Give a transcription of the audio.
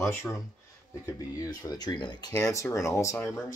Mushroom. It could be used for the treatment of cancer and Alzheimer's.